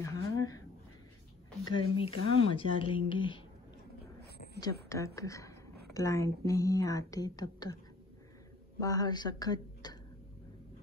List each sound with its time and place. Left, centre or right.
0.0 s a sound: centre
1.7 s speech: centre
4.6 s a woman's voice: centre
8.7 s speech: centre